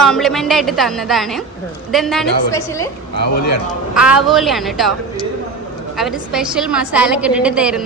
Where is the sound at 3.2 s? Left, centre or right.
Left.